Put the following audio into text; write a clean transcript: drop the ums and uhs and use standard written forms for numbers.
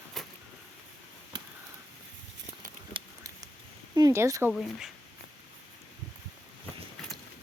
Ceviz kabuğuymuş.